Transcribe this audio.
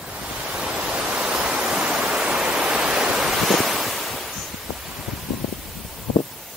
(no speech)